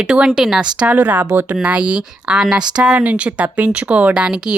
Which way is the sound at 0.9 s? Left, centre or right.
Right.